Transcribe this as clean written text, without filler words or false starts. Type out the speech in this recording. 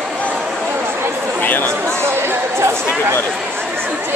Vienna. Everybody.